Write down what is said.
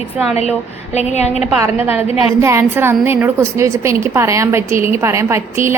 ആണല്ലോ, അല്ലെങ്കിൽ ഞാൻ ഇങ്ങനെ പറഞ്ഞതാണ്, അതിന്റെ ആൻസർ അന്ന് എന്നോട് ക്വസ്റ്റ്യൻ ചോദിച്ചപ്പോൾ എനിക്ക് പറയാൻ പറ്റിയില്ലെങ്കിൽ പറയാൻ പറ്റിയില്ല.